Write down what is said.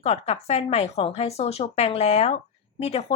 กอดกับแฟนใหม่ของไฮโซโชแปงแล้ว มีแต่คน